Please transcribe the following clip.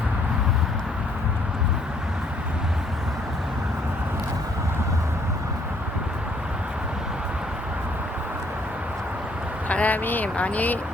바람이 많이